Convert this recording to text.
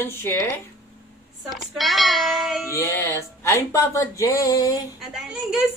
And share. Subscribe! Yes, I'm Papa J. And I'm guys.